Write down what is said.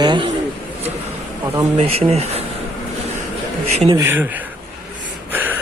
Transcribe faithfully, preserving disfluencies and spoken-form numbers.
Adam beşini beşini veriyor.